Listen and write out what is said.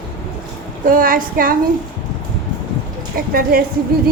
তো আজকে আমি একটা রেসিপি।